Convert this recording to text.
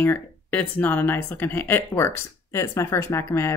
It's not a nice looking hanger. It works. It's my first macrame I